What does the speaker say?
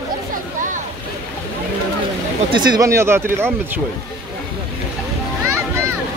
Tisid bani ḍa trid ɛemmed cway.